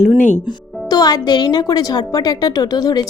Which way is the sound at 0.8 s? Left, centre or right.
Left.